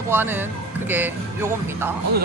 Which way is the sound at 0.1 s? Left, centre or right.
Centre.